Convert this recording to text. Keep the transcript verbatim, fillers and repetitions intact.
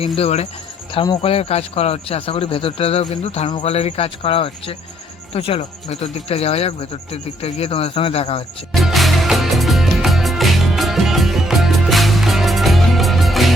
কিন্তু এবারে থার্মোকলের কাজ করা হচ্ছে। আশা করি ভেতরটাতেও কিন্তু থার্মোকলেরই কাজ করা হচ্ছে। তো চলো ভেতর দিকটা যাওয়া যাক, ভেতরটার দিকটা গিয়ে তোমাদের সঙ্গে দেখা হচ্ছে।